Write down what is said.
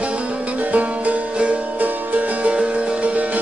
(no speech)